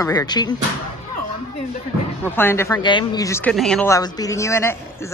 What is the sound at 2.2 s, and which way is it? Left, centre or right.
Speech, centre.